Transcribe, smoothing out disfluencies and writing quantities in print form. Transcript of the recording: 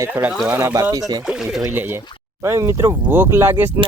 થોડાક ધોવાના બાકી છે, એ ધોઈ લઈએ. ભાઈ મિત્રો, ભૂખ લાગે છે ને.